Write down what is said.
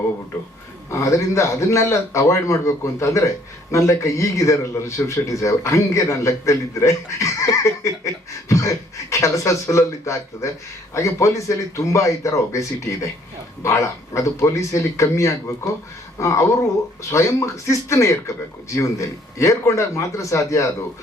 ಹೋಗ್ಬಿಟ್ಟು. ಅದರಿಂದ ಅದನ್ನೆಲ್ಲ ಅವಾಯ್ಡ್ ಮಾಡಬೇಕು ಅಂತಂದರೆ, ನನ್ನ ಲೆಕ್ಕ ಈಗಿದಾರಲ್ಲ ರಿಷಬ್ ಶೆಟ್ಟಿ ಸಾಹೇಬ್, ಹಂಗೆ ನನ್ನ ಲೆಕ್ಕದಲ್ಲಿದ್ದರೆ ಕೆಲಸ ಸುಲಲಿತ ಆಗ್ತದೆ. ಹಾಗೆ ಪೊಲೀಸಲ್ಲಿ ತುಂಬ ಈ ಥರ ಒಬೆಸಿಟಿ ಇದೆ ಭಾಳ. ಅದು ಪೊಲೀಸಲ್ಲಿ ಕಮ್ಮಿ ಆಗಬೇಕು. ಅವರು ಸ್ವಯಂ ಶಿಸ್ತನ್ನ ಏರ್ಕೋಬೇಕು ಜೀವನದಲ್ಲಿ. ಏರ್ಕೊಂಡಾಗ ಮಾತ್ರ ಸಾಧ್ಯ ಅದು.